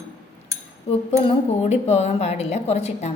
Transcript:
ഉപ്പൊന്നും കൂടി പോകാൻ പാടില്ല, കുറച്ചിട്ടാൽ.